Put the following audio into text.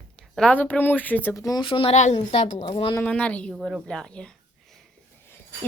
Зразу примущується, тому що вона реально тепла, вона нам енергію виробляє.